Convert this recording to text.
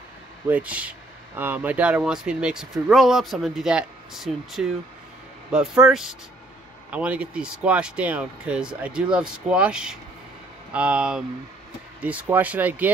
which my daughter wants me to make some fruit roll-ups. I'm going to do that soon too. But first, I want to get these squash down because I do love squash. These squash that I get,